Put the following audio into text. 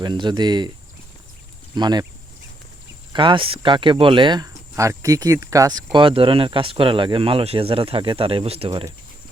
যদি মানে কাজ কাকে বলে আর কি কি কাজ, কয় ধরনের কাজ করা লাগে, মালয়েশিয়া যারা থাকে তারাই বুঝতে পারে।